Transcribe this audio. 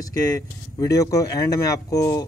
इसके वीडियो को एंड में आपको।